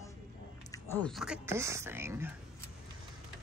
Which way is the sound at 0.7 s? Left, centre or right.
Centre.